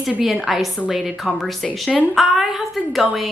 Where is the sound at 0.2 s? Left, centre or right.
Centre.